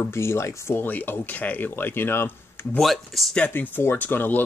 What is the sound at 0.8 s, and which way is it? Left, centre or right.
Speech, left.